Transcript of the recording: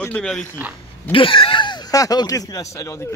Ok, mais avec qui? Ok. Allez, on.